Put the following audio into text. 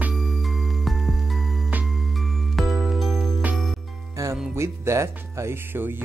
And with that, I show you.